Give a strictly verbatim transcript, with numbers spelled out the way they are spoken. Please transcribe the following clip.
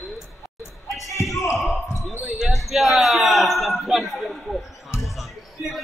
Первый и опять, опять Верхов.